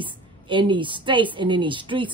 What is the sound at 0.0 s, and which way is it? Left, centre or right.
Speech, centre.